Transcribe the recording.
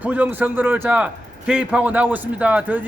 부정선거를 자 개입하고 나오고 있습니다.